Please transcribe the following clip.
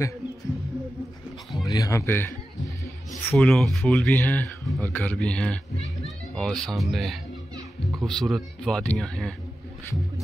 और यहाँ पे फूल भी हैं और घर भी हैं और सामने खूबसूरत वादियाँ हैं।